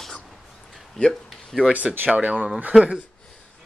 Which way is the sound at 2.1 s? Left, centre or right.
Right.